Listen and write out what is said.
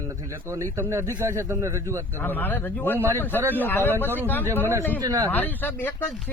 નથી લેતો અને ઈ તમને અધિકાર છે તમને રજૂઆત કરવાનો. મારે રજૂઆત હું મારી ફરજનું પાલન કરું છું, જે મને સૂચના છે. મારી સાહેબ એક જ છે.